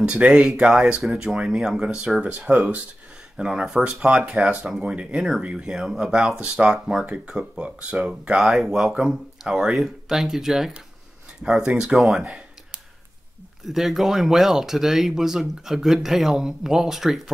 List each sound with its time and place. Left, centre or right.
0.0 s speech: centre
13.7 s speech: centre